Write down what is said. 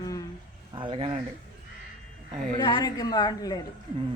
అలాగేనండి. ఇప్పుడు ఆరోగ్యం బాగుంటలేదు.